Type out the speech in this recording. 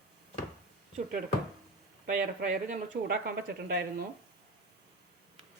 ചുട്ടെടുക്കാം. അപ്പോൾ air fryer നമ്മൾ ചൂടാക്കാൻ വെച്ചിട്ടുണ്ടായിരുന്നു.